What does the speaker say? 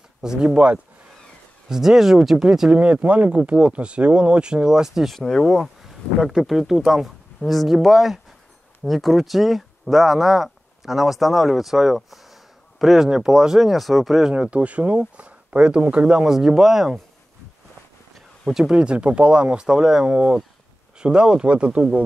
сгибать. Здесь же утеплитель имеет маленькую плотность, и он очень эластичный. Его, как ты плиту там не сгибай, не крути, да, она восстанавливает свое прежнее положение, свою прежнюю толщину. Поэтому, когда мы сгибаем утеплитель пополам и вставляем его сюда, вот в этот угол.